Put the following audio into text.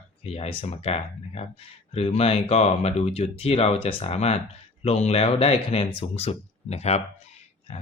ขยายสมการนะครับ หรือไม่ก็มาดูจุดที่เราจะสามารถลงแล้วได้คะแนนสูงสุดนะครับ